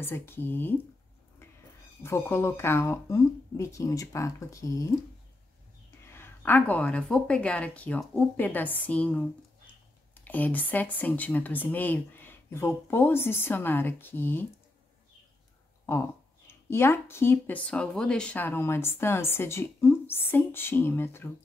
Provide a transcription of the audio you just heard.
Aqui. Vou colocar, ó, um biquinho de pato aqui. Agora, vou pegar aqui, ó, o pedacinho de 7,5 centímetros e vou posicionar aqui, ó. E aqui, pessoal, eu vou deixar uma distância de 1 centímetro.